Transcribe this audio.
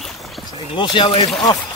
Ik los jou even af.